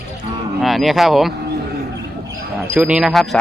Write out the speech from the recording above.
นี่ครับผม ชุดนี้นะครับ